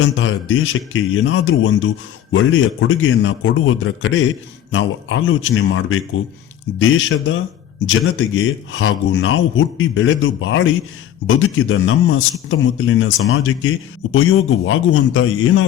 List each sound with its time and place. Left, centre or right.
0.0 s speech: left